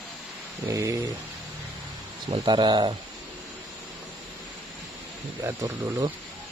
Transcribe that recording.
Ini sementara diatur dulu.